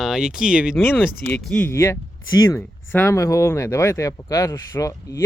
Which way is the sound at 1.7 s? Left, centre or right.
Left.